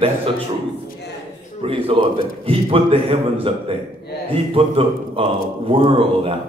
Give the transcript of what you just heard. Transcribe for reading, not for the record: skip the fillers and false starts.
That's the truth. Praise the Lord. He put the heavens up there. He put the world out.